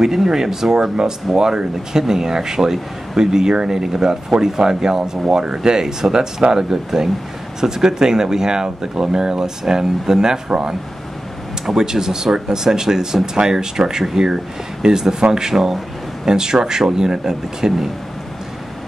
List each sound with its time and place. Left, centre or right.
0.0 s speech: centre
11.8 s speech: right
15.5 s speech: centre
16.3 s speech: right